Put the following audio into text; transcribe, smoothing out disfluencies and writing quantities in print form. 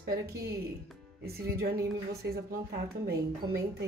Espero que esse vídeo anime vocês a plantar também. Comentem.